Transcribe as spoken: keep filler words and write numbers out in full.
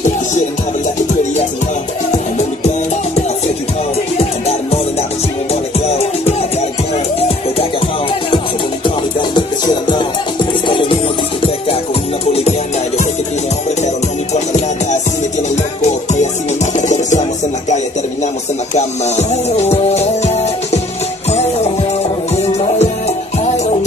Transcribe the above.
You should've never left your pretty ass alone. And when we bang, I'll take you home. And by the morning, I bet you won't wanna go. I got a girl, but back at home. So when you call me, better make that shit I know. Estoy en una discoteca con una boliviana. Yo sé que tiene hombre, pero no me importa nada. Así me tiene loco, ella sí me mata. Comenzamos en la calle, terminamos en la cama. I know what I like. I know I want in my life. I don't.